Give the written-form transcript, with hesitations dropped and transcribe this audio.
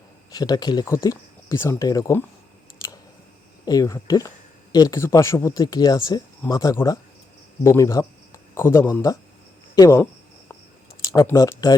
সেটা খেলে ক্ষতি। পিছনটা এরকম এই ওষুধটির। এর কিছু পার্শ্ব প্রতিক্রিয়া আছে, মাথা ঘোরা, বমি ভাব, ক্ষুধামন্দা এবং আপনার।